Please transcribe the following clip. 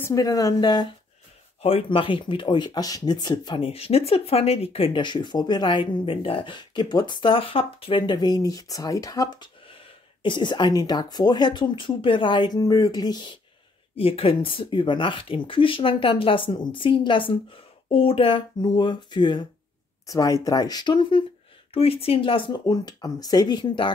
Miteinander. Heute mache ich mit euch eine Schnitzelpfanne. Schnitzelpfanne, die könnt ihr schön vorbereiten, wenn ihr Geburtstag habt, wenn ihr wenig Zeit habt. Es ist einen Tag vorher zum Zubereiten möglich. Ihr könnt es über Nacht im Kühlschrank dann lassen und ziehen lassen oder nur für 2-3 Stunden durchziehen lassen und am selbigen Tag.